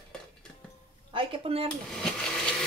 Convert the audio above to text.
Hay que ponerle.